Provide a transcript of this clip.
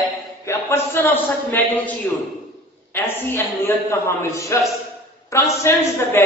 कि a person of such magnitude, ऐसी अहमियत का हामिल शख्स, transcends the.